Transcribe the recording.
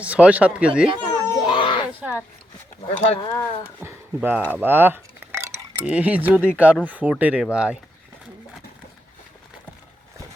6-7 KG. বাবা, এই যদি কারোর ফোটে রে ভাই।